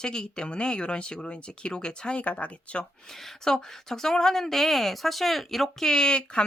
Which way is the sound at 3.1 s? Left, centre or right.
Centre.